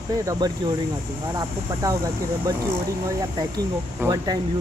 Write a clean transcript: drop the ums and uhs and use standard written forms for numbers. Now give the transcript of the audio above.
पे रबड़ की ओरिंग आती है और आपको पता होगा कि रबड़ की ओरिंग हो या पैकिंग हो, one time use.